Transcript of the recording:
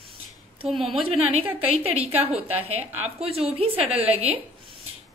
तो मोमोज बनाने का कई तरीका होता है, आपको जो भी सरल लगे।